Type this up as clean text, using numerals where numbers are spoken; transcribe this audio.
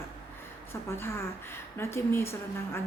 sabbadā. Natthi me saraṇaṃ